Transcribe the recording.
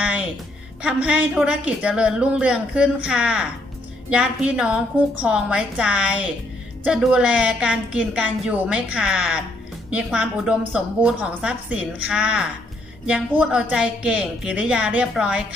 ทำให้ธุรกิจเจริญรุ่งเรืองขึ้นค่ะ ญาติพี่น้องคู่ครองไว้ใจ จะดูแลการกินการอยู่ไม่ขาด มีความอุดมสมบูรณ์ของทรัพย์สินค่ะ ยังพูดเอาใจเก่งกิริยาเรียบร้อย